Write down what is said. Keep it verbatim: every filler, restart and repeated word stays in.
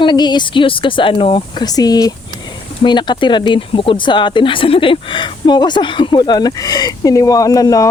Nag-i-excuse ka sa ano, kasi may nakatira din bukod sa atin. Nasaan na kayo? Mga kasama, wala na. Iniwanan na.